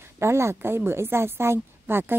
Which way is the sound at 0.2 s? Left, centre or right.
Right.